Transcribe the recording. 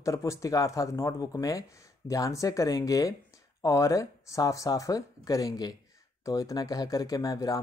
उत्तर पुस्तिका अर्थात नोटबुक में ध्यान से करेंगे और साफ साफ करेंगे। तो इतना कह करके मैं विराम।